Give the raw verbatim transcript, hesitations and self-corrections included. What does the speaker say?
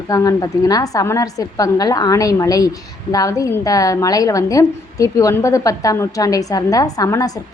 இருக்காங்கன்னு பார்த்தீங்கன்னா சமணர் சிற்பங்கள் ஆனைமலை. அதாவது இந்த மலையில் வந்து கிபி ஒன்பது பத்தாம் நூற்றாண்டை சார்ந்த சமண சிற்ப.